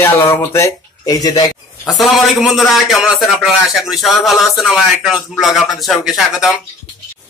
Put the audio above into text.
আল্লাহর রহমতে। এই যে দেখ, আসসালামু আলাইকুম বন্ধুরা, কেমন আছেন আপনারা? আশা করি সবাই ভালো আছেন। আমার একটা নতুন ব্লগ আপনাদের সবাইকে স্বাগতম।